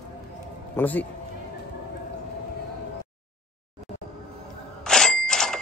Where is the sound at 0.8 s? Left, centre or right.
Centre.